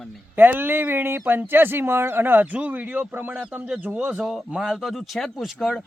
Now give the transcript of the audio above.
પહેલી વીણી 85 મણ. અને હજુ વિડીયો પ્રમાણે તમે જે જુઓ છો, માલ તો હજુ છે જ પુષ્કળ.